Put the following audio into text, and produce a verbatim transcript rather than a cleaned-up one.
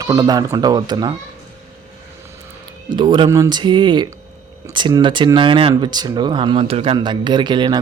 దాటుకుంటూ దాటుకుంటూ పోతున్నా. దూరం నుంచి చిన్న చిన్నగానే అనిపించిండు హనుమంతుడు, కానీ దగ్గరికి వెళ్ళిన.